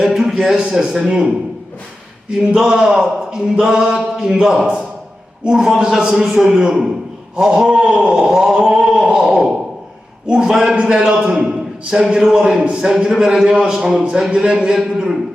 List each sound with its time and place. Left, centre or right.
0.0 s a man's voice: centre
2.6 s speech: centre
6.6 s a man's voice: centre